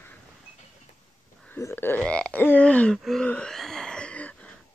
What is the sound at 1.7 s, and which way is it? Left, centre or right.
Speech, left.